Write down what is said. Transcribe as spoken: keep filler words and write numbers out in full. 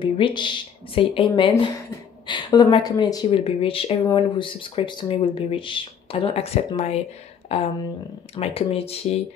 Be rich. Say amen. All of my community will be rich. Everyone who subscribes to me will be rich. I don't accept my um, my community.